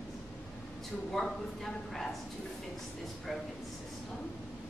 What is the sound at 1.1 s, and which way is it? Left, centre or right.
A woman's voice, centre.